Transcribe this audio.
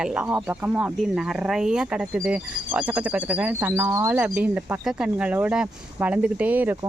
எல்லா பக்கமும் அப்படியே நிறையா கிடக்குது. கொச்ச கொச்ச கொச்ச கொச்சன்னு தன்னால் அப்படியே இந்த பக்க கண்களோட வளர்ந்துக்கிட்டே இருக்கும்.